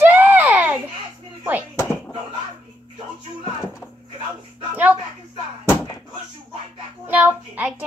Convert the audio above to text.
did! Wait. Nope. Nope, I